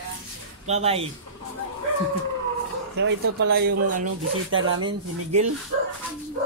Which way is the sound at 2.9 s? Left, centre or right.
Right.